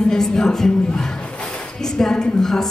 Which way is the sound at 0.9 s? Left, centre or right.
Centre.